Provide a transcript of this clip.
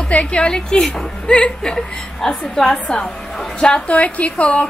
Voltei aqui, olha aqui a situação. Já tô aqui colocando.